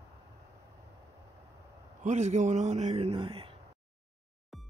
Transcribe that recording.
What is going on here tonight?